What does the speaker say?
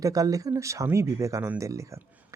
এটা কার লেখা না স্বামী বিবেকানন্দের লেখা।